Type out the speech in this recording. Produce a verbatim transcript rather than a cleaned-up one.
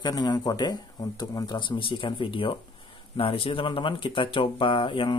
Dengan kode untuk mentransmisikan video. Nah, di sini teman-teman kita coba yang